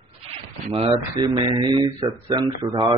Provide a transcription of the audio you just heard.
Maharshi Mehi Satsang Sudha.